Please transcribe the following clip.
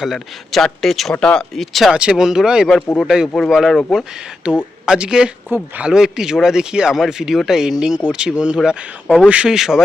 খেলার 4টে 6টা ইচ্ছা আছে বন্ধুরা, এবার পুরোটাই উপরওয়ালার ওপর। তো আজকে খুব ভালো একটি জোড়া দেখিয়ে আমার ভিডিওটা এন্ডিং করছি বন্ধুরা। অবশ্যই সবাই।